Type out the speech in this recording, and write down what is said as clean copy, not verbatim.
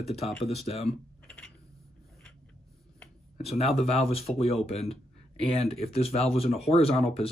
At the top of the stem. And so now the valve is fully opened. And if this valve was in a horizontal position,